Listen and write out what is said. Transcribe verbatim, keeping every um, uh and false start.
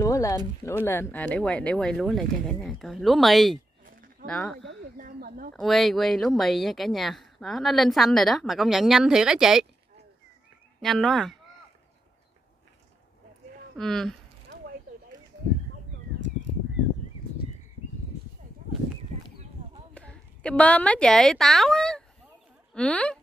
Lúa lên, lúa lên. À, để quay để quay lúa lại cho cả nhà coi. Lúa mì. Đó. Quê quê lúa mì nha cả nhà. Đó, nó lên xanh rồi đó, mà công nhận nhanh thiệt á chị. Nhanh quá à. Ừ. Cái bơm á chị, táo á. Ừ.